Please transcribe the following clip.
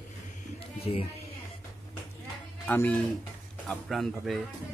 যে আমি আপ্রাণভাবে।